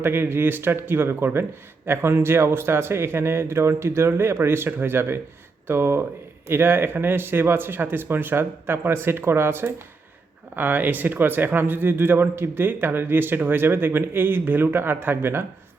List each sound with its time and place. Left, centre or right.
0.0 s a man's voice: right